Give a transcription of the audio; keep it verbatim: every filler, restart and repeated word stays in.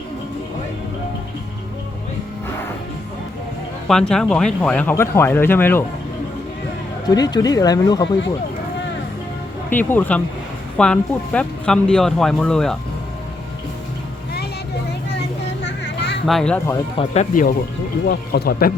ควานช้างบอกให้ถอยเขาก็ถอยเลยใช่ไหมลูก จูดี้จูดี้อะไรไม่รู้เขาพูดพูด พี่พูดคำควานพูดแป๊บคำเดียวถอยหมดเลยอ่ะ แล้วดูเลยกำลังเดินมาหาเรา ไม่แล้วถอยถอยแป๊บเดียวผมรู้ว่าเขาถอยแป๊บ